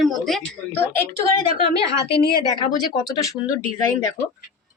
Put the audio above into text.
মধ্যে। তো একটুখানি দেখো, আমি হাতে নিয়ে দেখাবো যে কতটা সুন্দর ডিজাইন দেখো।